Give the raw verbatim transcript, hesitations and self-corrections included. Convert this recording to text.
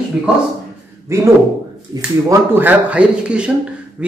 Because we know if we want to have higher education, we